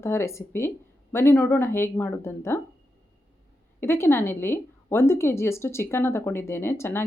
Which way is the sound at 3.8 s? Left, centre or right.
Centre.